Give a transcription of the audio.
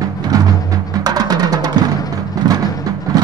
(no speech)